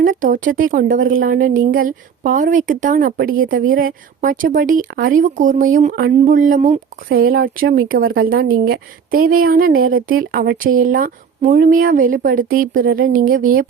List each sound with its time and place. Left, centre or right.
0.0 s a woman's voice: right